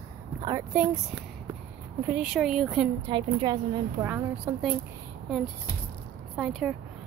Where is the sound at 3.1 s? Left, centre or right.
Centre.